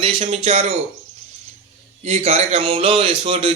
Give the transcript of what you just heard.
సందేశం ఇచ్చారు. ఈ కార్యక్రమంలో ఎస్ఓటి.